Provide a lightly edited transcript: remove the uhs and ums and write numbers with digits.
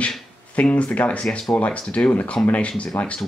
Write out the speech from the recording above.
Things the Galaxy S4 likes to do and the combinations it likes to